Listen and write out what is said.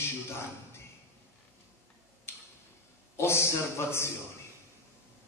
Tanti. Osservazioni.